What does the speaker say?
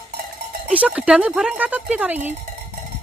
Iso gedange barang katut piye ta iki?